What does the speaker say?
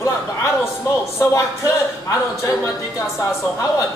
Blunt, but I don't smoke, so I cut. I don't jack my dick outside, so how I